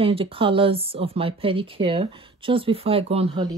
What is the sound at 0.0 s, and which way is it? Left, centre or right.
Speech, centre.